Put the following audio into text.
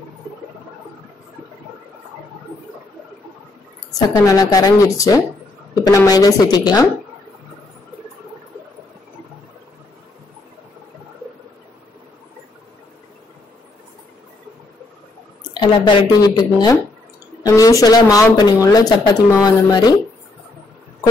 சர்க்கரை நல்லா கரைஞ்சிருச்சு. இப்போ நம்ம இதை சேர்த்திக்கலாம். நல்லா பரட்டி விட்டுக்குங்க. நம்ம யூஸ்வலாக மாவு பண்ணுவோம்ல, சப்பாத்தி மாவு, அந்த மாதிரி.